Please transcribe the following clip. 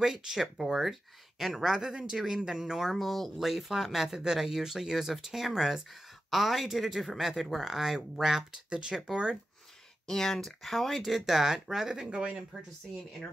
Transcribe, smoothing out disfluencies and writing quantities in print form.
Weight chipboard, and rather than doing the normal lay flat method that I usually use of Tamra's, I did a different method where I wrapped the chipboard. And how I did that, rather than going and purchasing